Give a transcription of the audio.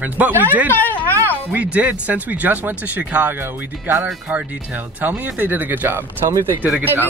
But we did, since we just went to Chicago, we got our car detailed. Tell me if they did a good job. Tell me if they did a good job.